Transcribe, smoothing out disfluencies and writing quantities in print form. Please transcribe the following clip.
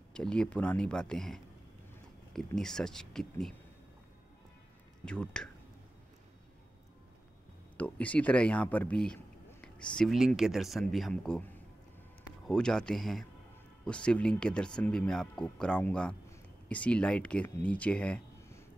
चलिए पुरानी बातें हैं, कितनी सच कितनी झूठ। तो इसी तरह यहाँ पर भी शिवलिंग के दर्शन भी हमको हो जाते हैं। उस शिवलिंग के दर्शन भी मैं आपको कराऊंगा। इसी लाइट के नीचे है।